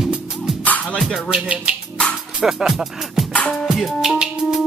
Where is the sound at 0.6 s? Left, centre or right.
Left.